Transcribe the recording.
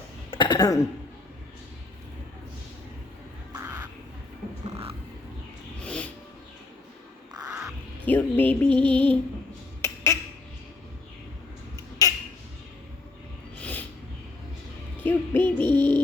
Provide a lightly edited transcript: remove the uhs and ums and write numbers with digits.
Cute baby. Cute baby.